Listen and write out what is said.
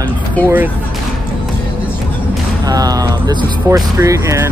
On 4th. This is 4th Street in